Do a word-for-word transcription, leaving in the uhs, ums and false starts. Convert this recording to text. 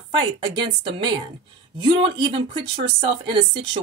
Fight against a man. You don't even put yourself in a situation.